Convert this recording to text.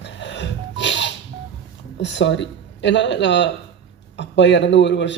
Sorry. ஏன்னா நான் அப்பா இறந்து ஒரு வருஷம்.